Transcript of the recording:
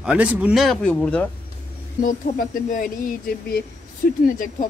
Annesi bu ne yapıyor burada? O toprakta böyle iyice bir sürtünecek.